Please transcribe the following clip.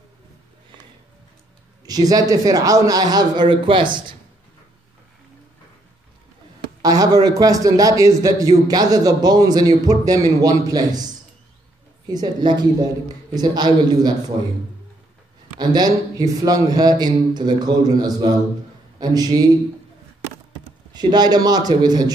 She said to Fir'aun, I have a request. I have a request, and that is that you gather the bones and you put them in one place. He said, Laki dhalik. He said, I will do that for you. And then he flung her into the cauldron as well. And she died a martyr with her